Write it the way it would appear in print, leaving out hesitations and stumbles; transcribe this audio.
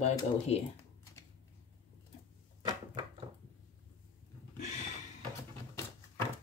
Virgo here.